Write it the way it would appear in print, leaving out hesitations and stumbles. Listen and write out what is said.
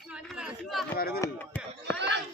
കരുതുന്നില്ല.